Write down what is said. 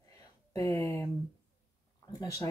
Pe